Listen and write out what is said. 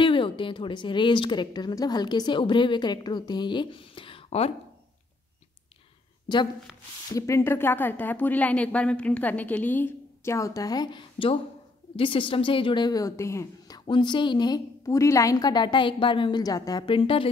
हुए होते हैं, थोड़े से रेज्ड करेक्टर, मतलब हल्के से उभरे हुए करेक्टर होते हैं ये। और जब ये प्रिंटर क्या करता है, पूरी लाइन एक बार में प्रिंट करने के लिए क्या होता है, जो जिस सिस्टम से ये जुड़े हुए होते हैं उनसे इन्हें पूरी लाइन का डाटा एक बार में मिल जाता है। प्रिंटर।